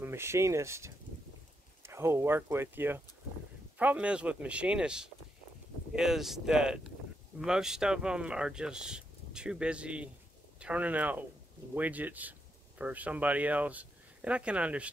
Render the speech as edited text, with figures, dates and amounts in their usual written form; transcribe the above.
A machinist who'll work with you. Problem is with machinists is that most of them are just too busy turning out widgets for somebody else. And I can understand.